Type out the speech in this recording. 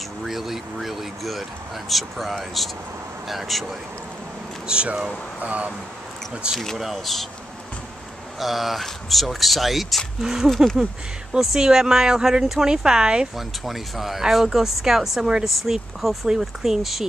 Really, really good. I'm surprised, actually. So, let's see what else. I'm so excited. We'll see you at mile 125. 125. I will go scout somewhere to sleep, hopefully with clean sheets.